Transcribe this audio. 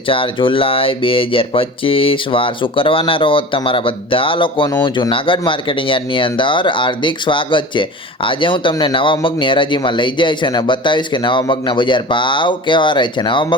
4 જુલાઈ 2025, વાર શુક્રવારના રોજ તમારા બધા લોકોનું જુનાગઢ માર્કેટિંગ યાર્ડની અંદર હાર્દિક સ્વાગત છે. આજે હું તમને નવા મગની હરાજીમાં લઈ જઈશ અને બતાવીશ કે નવા મગના બજાર ભાવ કેવા રહે છે. નવા મગ.